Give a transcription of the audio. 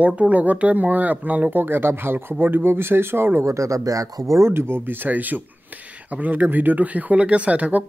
খবৰটোৰ লগতে মই আপোনালোকক এটা ভাল খবৰ দিব বিচাৰিছোঁ আৰু লগতে এটা বেয়া খবৰো দিব বিচাৰিছোঁ। আপোনালোকে ভিডিঅ'টো শেষলৈকে চাই থাকক।